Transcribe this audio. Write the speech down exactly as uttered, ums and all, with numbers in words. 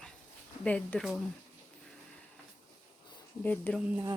Bedroom. Bedroom na.